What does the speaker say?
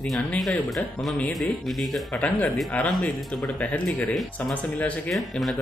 ඉතින් අන්න ඒකයි ඔබට මම මේ දේ වීඩියෝ එක පටන් ගද්දිත් ආරම්භයේදීත් ඔබට පැහැදිලි කරේ සමස්ත මිල අංශකය එහෙම නැත්නම්.